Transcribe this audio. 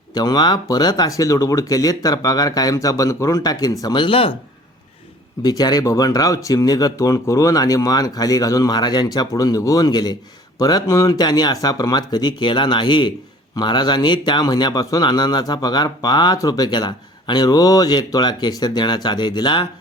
तेव्हा परत असे लुडबुड केलीत तर पगार कायमचा बंद करून टाकीन, समजलं? बिचारे बबनराव चिमणीगत तोंड करून आणि मान खाली घालून महाराजांच्या पुढून निघून गेले. परत म्हणून त्यांनी असा प्रमाद कधी केला नाही. महाराजांनी त्या महिन्यापासून आनंदाचा पगार 5 रुपये केला आणि रोज 1 तोळा केशर देण्याचा आदेश दिला.